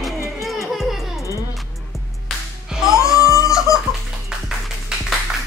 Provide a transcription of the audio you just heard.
Oh!